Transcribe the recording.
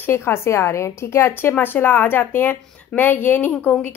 अच्छे खासे आ रहे हैं, ठीक है, अच्छे माशाल्लाह आ जाते हैं। मैं ये नहीं कहूँगी।